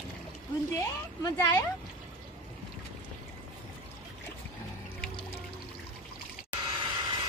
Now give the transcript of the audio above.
कुन चाहिँ मजा आयो?